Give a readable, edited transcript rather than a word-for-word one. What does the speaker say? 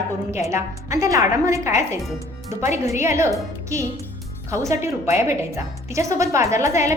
करून घ्यायला. आणि त्या लाडामध्ये काय असायचं, दुपारी घरी आलं की खाऊसाठी रुपया भेटायचा. तिच्यासोबत बाजारला जायला.